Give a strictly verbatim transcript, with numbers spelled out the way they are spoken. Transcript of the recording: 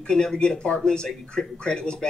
Could never get apartments. Like your credit was bad.